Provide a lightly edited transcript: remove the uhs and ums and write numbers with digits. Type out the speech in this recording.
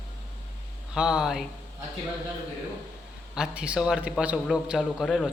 હાય. આજથી પાછું ચાલુ કર્યું? આજથી સવારથી પાછો વ્લોગ ચાલુ કરેલો.